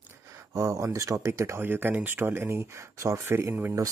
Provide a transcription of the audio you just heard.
On this topic that how you can install any software in Windows.